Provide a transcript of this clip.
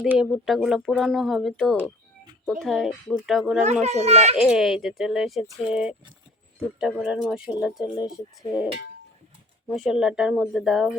দিয়ে ভুট্টাগুলো পোড়ানো হবে। তো কোথায় ভুট্টা পোড়ার মশলা? এই যে চলে এসেছে, ভুট্টা পোড়ার মশলা চলে এসেছে। মশলাটার মধ্যে দেওয়া।